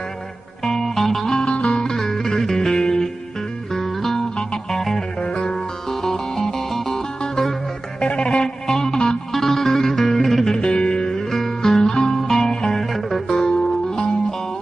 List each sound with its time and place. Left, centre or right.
0.7 s music: centre
9.3 s music: centre